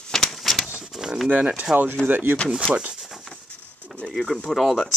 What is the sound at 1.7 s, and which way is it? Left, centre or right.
Speech, centre.